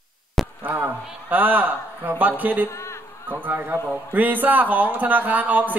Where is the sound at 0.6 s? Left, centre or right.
Right.